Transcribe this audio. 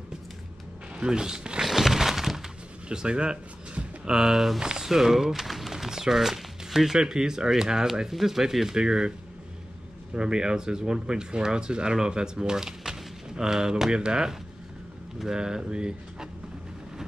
Let me just like that. So let's start. Freeze-dried peas, I already have. I think this might be a bigger, I don't know how many ounces, 1.4 ounces. I don't know if that's more. But we have that. That we.